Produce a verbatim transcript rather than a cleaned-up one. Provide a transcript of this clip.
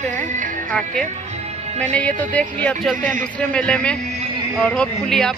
हैं आके। मैंने ये तो देख लिया, अब चलते हैं दूसरे मेले में और होपफुली आप।